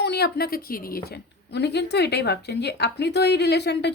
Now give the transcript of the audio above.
উনি আপনাকে কী দিয়েছেন? উনি কিন্তু এটাই ভাবছেন যে আপনি তো এই রিলেশনটা।